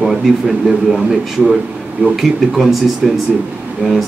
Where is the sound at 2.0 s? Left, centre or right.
Right.